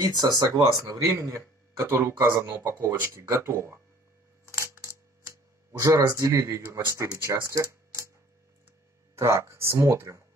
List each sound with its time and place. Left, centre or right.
0.5 s speech: right
4.5 s coin: right
5.8 s speech: right
9.1 s speech: right